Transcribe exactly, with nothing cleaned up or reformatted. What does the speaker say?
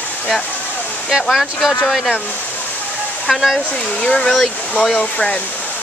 Yeah. Yeah, why don't you go join him? How nice of you. You're a really loyal friend.